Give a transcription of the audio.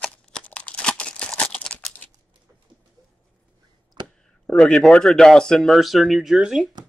Rookie portrait, Dawson Mercer, New Jersey.